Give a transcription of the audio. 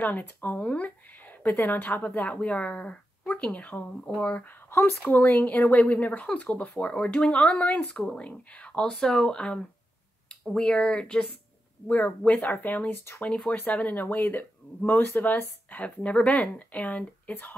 On its own. But then on top of that, we are working at home or homeschooling in a way we've never homeschooled before, or doing online schooling. Also, we're with our families 24/7 in a way that most of us have never been. And it's